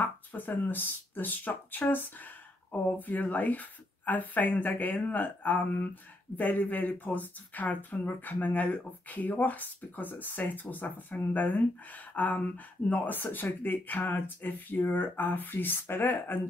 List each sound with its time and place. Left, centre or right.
0.0 s speech: left